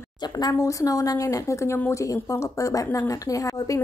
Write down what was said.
ចាប់ផ្ដើមមូលស្នូលហ្នឹងឯអ្នកគ្នាគឺខ្ញុំមូលជារាងពងក្រពើបែបហ្នឹងអ្នកគ្នាហើយពី។